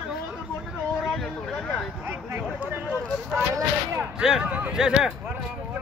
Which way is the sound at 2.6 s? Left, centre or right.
Right.